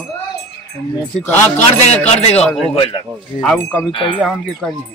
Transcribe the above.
हाँ, कर देंगे, कर देंगे, हो गइल। आ उ कभी कहिए हम के करी।